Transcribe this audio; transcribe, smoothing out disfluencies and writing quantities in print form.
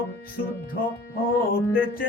শুদ্ধ হতে।